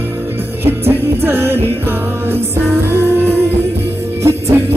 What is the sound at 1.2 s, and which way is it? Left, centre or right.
Music, right.